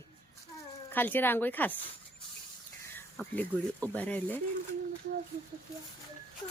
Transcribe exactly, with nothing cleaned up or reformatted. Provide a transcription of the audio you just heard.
खालची रांगोळी खास. आपली गुढी उभा राहिले.